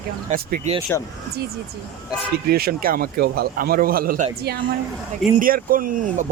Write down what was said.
SP creation. জি জি জি। SP ক্রিয়েশনকে আমারও ভালো লাগে। জি, আমারও ভালো লাগে। ইন্ডিয়ার কোন